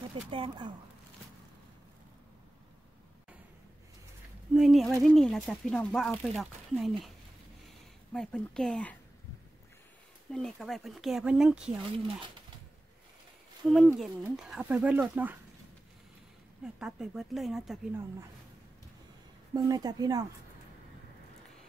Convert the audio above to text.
ไปแต่งเอา หน่วยนี่เอาไว้ที่นี่ล่ะจ้ะพี่น้อง บ่เอาไปดอก หน่วยนี่ ไว้เพิ่นแก่ หน่วยนี่ก็ไว้เพิ่นแก่ เพิ่นยังเขียวอยู่แหม คือมันเย็น เอาไปเบิดโลดเนาะ เดี๋ยวตัดไปเบิดเลยเนาะจ้ะพี่น้องเนาะ เบิ่งนะจ้ะพี่น้อง